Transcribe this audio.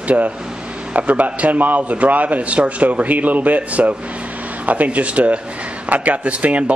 After about 10 miles of driving, it starts to overheat a little bit. So I think just I've got this fan